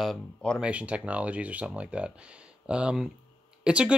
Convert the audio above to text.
Automation Technologies or something like that. It's a good